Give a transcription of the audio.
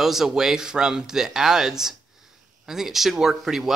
Away from the ads, I think it should work pretty well.